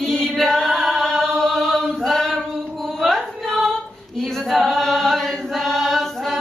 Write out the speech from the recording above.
Тебя он за руку возьмет и вдаль за.